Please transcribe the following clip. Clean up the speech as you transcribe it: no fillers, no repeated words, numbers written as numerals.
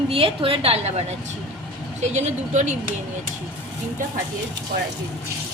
দিয়ে থোড়ের ডালনা বানাচ্ছি, সেই জন্য দুটো ডিম নিয়ে নিয়েছি। ডিমটা ফাটিয়ে কড়াই দিয়ে দিচ্ছি।